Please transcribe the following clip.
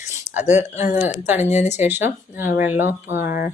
അത് തണിഞ്ഞതിന് ശേഷം വെള്ളം.